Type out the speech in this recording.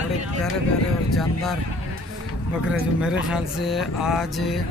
बड़े प्यारे प्यारे और जानदार बकरे जो मेरे ख्याल से आज।